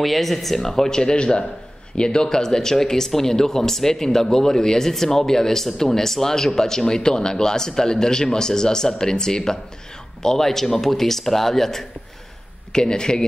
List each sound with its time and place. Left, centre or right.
0.0 s speech: centre
12.7 s speech: centre